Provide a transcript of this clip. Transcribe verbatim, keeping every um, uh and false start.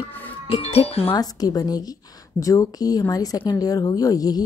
एक thick mask की बनेगी जो कि हमारी सेकंड लेयर होगी और यही।